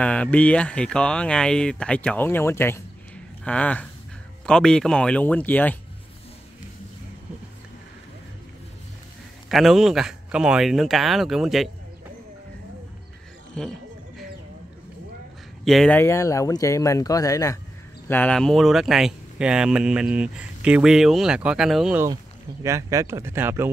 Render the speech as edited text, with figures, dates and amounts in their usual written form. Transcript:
Bia thì có ngay tại chỗ nha quý anh chị. Có bia có mồi luôn quý anh chị ơi. Cá nướng luôn kìa, có mồi nướng cá luôn kìa quý anh chị. Về đây á, là quý anh chị mình có thể nè là mua lô đất này, mình kêu bia uống là có cá nướng luôn, rất là thích hợp luôn.